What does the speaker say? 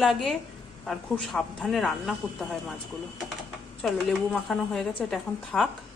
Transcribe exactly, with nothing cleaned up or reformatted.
লাগে আর খুব সাবধানে রান্না করতে হয় মাছগুলো। চলো, লেবু মাখানো হয়ে গেছে, এটা এখন থাক।